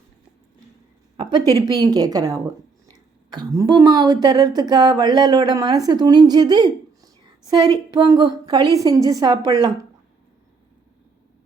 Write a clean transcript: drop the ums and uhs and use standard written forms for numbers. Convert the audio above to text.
அப்போ திருப்பியும் கேட்குறாவோ, கம்பு மாவு தர்றதுக்கா வள்ளலோட மனசு துணிஞ்சுது? சரி போங்கோ, களி செஞ்சு சாப்பிட்லாம்.